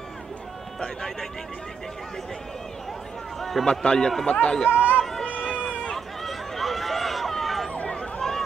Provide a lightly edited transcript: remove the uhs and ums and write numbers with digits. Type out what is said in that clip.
Dai, dai, dai, dai, dai, dai, dai, dai. Che battaglia, che battaglia.